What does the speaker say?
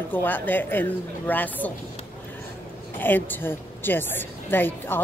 Go out there and wrestle and to just, they all.